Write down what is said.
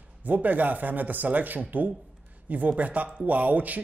Vou pegar a ferramenta Selection Tool e vou apertar o Alt.